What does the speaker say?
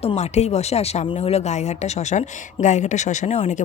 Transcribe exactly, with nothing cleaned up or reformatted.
তো মাঠেই বসে। আর সামনে হলো গাইঘাটা শ্মশান। গাইঘাটা শ্মশানে অনেকে।